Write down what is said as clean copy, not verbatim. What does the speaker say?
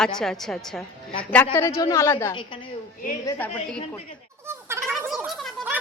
আচ্ছা আচ্ছা আচ্ছা, ডাক্তারের জন্য আলাদা। এখানে খুলবে, তারপর টিকিট করতে।